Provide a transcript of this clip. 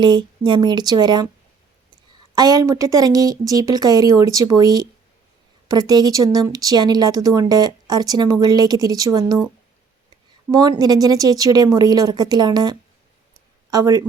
ഞാൻ മേടിച്ചു വരാം. അയാൾ മുറ്റത്തിറങ്ങി ജീപ്പിൽ കയറി ഓടിച്ചു പോയി. പ്രത്യേകിച്ചൊന്നും ചെയ്യാനില്ലാത്തതുകൊണ്ട് അർച്ചന മുകളിലേക്ക് തിരിച്ചു വന്നു. മോൻ നിരഞ്ജന ചേച്ചിയുടെ മുറിയിൽ ഉറക്കത്തിലാണ്. അവൾ.